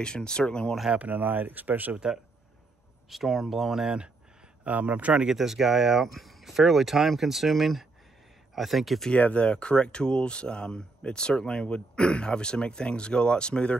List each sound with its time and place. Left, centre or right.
0.0 s speech: centre
0.9 s speech: right
3.1 s speech: centre
4.6 s a man's voice: right
5.2 s speech: centre
9.1 s speech: left